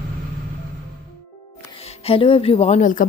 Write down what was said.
Hello everyone, welcome.